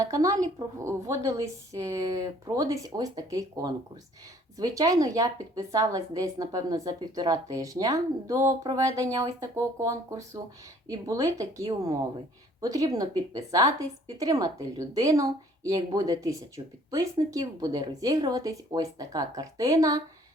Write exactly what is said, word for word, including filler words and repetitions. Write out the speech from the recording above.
На каналі проводились, е, проводився ось такий конкурс. Звичайно, я підписалась десь, напевно, за півтора тижня до проведення ось такого конкурсу, і були такі умови. Потрібно підписатись, підтримати людину, і як буде тисячу підписників, буде розігруватись ось така картина.